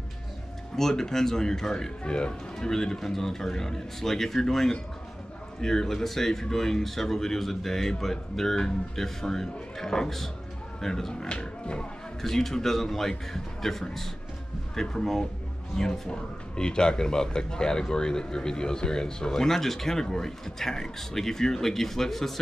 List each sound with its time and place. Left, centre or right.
0.7 s speech: centre
2.0 s speech: left
11.2 s speech: left
12.2 s speech: centre